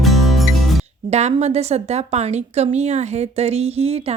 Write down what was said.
डॅममध्ये सध्या पाणी कमी आहे, तरीही.